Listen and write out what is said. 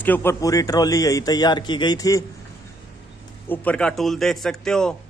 इसके ऊपर पूरी ट्रॉली यही तैयार की गई थी। ऊपर का टूल देख सकते हो।